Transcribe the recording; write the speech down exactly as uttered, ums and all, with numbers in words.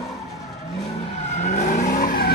(no speech)